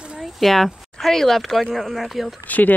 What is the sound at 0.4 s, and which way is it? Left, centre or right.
Speech, centre.